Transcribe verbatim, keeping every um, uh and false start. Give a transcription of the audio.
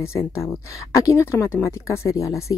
Centavos. Aquí nuestra matemática sería la siguiente.